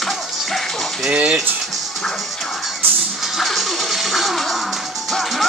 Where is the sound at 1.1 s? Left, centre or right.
Right.